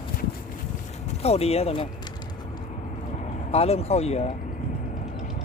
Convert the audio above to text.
เข้าดีนะตรงเนี้ย ปลาเริ่มเข้าเหยื่อแล้ว